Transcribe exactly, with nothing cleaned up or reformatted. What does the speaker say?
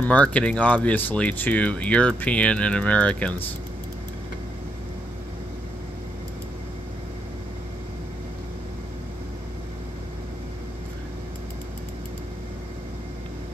Marketing, obviously, to European and Americans.